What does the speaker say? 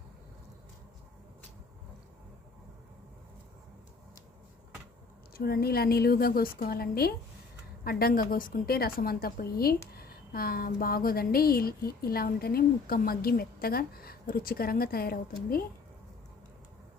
చూడండి, ఇలా నిలువుగా కోసుకోవాలండి. అడ్డంగా కోసుకుంటే రసం అంతా పోయి బాగోదండి. ఇలా ఉంటేనే ముక్క మగ్గి మెత్తగా రుచికరంగా తయారవుతుంది.